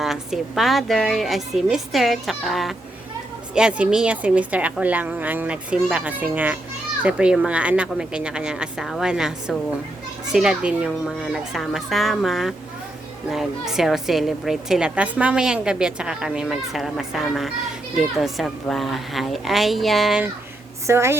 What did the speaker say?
Si Father, ay si Mr., tsaka yan, si Mia, si Mr. Ako lang ang nagsimba kasi nga, siyempre yung mga anak ko may kanya-kanyang asawa na. So, sila din yung mga nagsama-sama, nag-celebrate sila. Tapos mamayang gabi at saka kami magsama-sama dito sa bahay. Ayan. So, ayan.